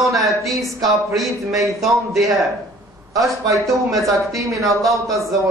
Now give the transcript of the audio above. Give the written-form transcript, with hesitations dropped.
Nona e tij s'ka prit me i thonë dy herë. Është pajtu me caktimin e Allahut azza.